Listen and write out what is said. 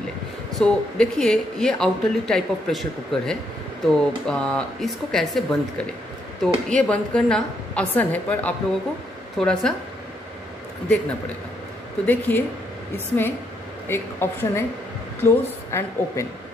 सो देखिए, ये outer lid type of pressure cooker है। तो इसको कैसे बंद करें, तो ये बंद करना आसान है, पर आप लोगों को थोड़ा सा देखना पड़ेगा। तो देखिए, इसमें एक ऑप्शन है close and open.